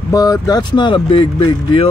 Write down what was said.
But that's not a big, big deal.